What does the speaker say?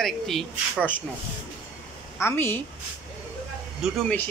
একটি প্রশ্ন, আমি দুটো মেশিন।